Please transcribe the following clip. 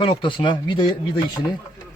Noktasına vida işini.